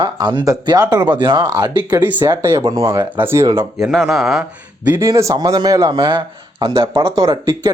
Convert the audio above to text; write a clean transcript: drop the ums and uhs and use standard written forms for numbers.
அந்த தியேட்டர் பார்த்தீங்கன்னா அடிக்கடி சேட்டையை பண்ணுவாங்க ரசிகர்களிடம். என்னன்னா திடீர்னு சம்மந்தமே இல்லாமல் அந்த படத்தோட டிக்கெட்.